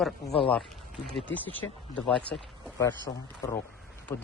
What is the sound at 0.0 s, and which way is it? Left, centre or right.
A man's voice, centre.